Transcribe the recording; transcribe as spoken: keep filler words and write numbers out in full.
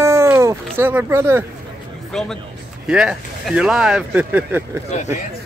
What's up, my brother? You filming? Yeah, you're live.